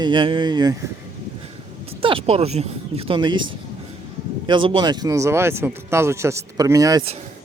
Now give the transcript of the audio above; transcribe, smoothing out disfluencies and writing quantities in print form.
Ай-яй-яй. Тут теж порожньо, ніхто не їсть. Я забув навіть, як воно називається, тут назва часто тепер міняється.